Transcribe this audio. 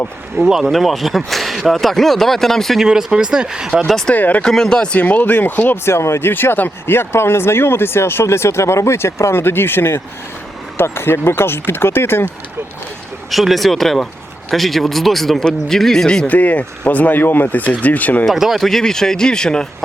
Ладно, не важно. Так, ну давайте нам сьогодні ви розповісте, дасте рекомендації молодим хлопцям, дівчатам, як правильно знайомитися, що для цього треба робити, як правильно до дівчини, так, як би кажуть, підкотити. Що для цього треба? Кажіть, от з досвідом поділіться. Підійти, познайомитися з дівчиною. Так, давайте уявіть, що я дівчина.